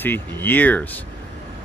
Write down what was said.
Years.